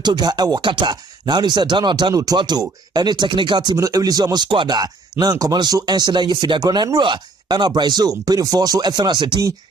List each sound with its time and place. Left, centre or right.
0.0 s speech: right
0.6 s speech: right
2.1 s speech: right
3.7 s speech: right
4.7 s speech: right